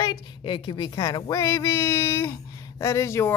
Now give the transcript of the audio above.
It could be kind of wavy. That is your